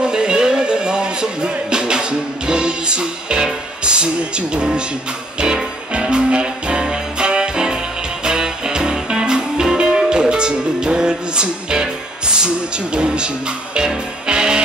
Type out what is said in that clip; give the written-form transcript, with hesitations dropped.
The hill, the lonesome blues. It's an emergency situation. It's an emergency situation.